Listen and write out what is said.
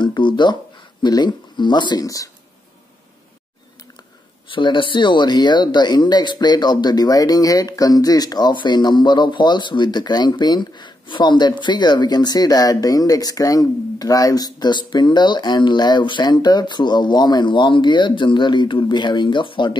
To the milling machines. So let us see over here, the index plate of the dividing head consists of a number of holes with the crankpin. From that figure we can see that the index crank drives the spindle and lathe center through a worm and worm gear. Generally it will be having a 40